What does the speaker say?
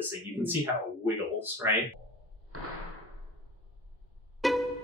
You can see how it wiggles, right?